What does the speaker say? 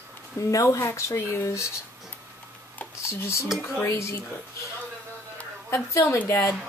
No hacks were used. It's just some crazy glitch. I'm filming, Dad.